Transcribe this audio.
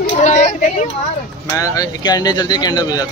मैं कैंडल जलती है, कैंडल बुझाता।